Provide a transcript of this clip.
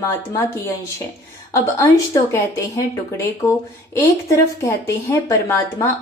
परमात्मा की अंश है। अब अंश तो कहते हैं टुकड़े को, एक तरफ कहते हैं परमात्मा।